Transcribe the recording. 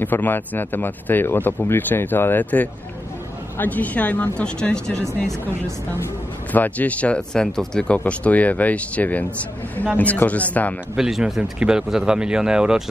Informacje na temat tej oto publicznej toalety. A dzisiaj mam to szczęście, że z niej skorzystam. 20 centów tylko kosztuje wejście, więc korzystamy. Byliśmy w tym kibelku za 2 miliony euro, czy